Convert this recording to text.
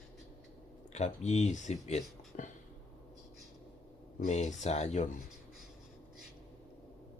ครับ 21 เมษายน